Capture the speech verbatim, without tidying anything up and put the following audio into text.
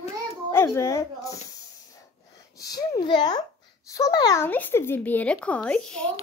Evet. Şimdi sol ayağını istediğin bir yere koy.